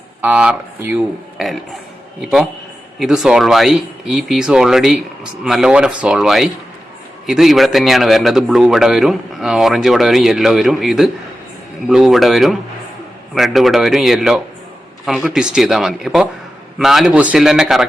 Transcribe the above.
RUL. ഇപ്പോൾ ഇത് സോൾവായി. ഈ പീസ് ഓൾറെഡി നല്ലപോലെ സോൾവായി. ഇത് ഇവിടെ തന്നെയാണ് വരേണ്ടത്. ബ്ലൂ ഇവിടെ വരും, ഓറഞ്ച് ഇവിടെ വരും, യെല്ലോ വരും. ഇത് ബ്ലൂ ഇവിടെ വരും, റെഡ് ഇവിടെ വരും, യെല്ലോ നമുക്ക് ട്വിസ്റ്റ് ചെയ്താൽ മതി. ഇപ്പോൾ നാല് പൊസിഷനിൽ തന്നെ.